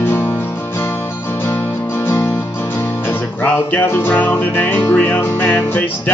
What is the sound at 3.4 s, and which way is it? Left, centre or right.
Music, left.